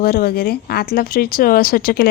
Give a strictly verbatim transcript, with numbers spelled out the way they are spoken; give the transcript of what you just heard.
वगैरे. आतला फ्रीज स्वच्छ केला.